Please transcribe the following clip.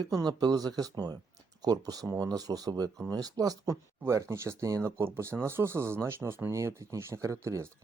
Виконана пилозахисною. Корпус самого насоса виконано із пластику. У верхній частині на корпусі насоса зазначено основні його технічні характеристики.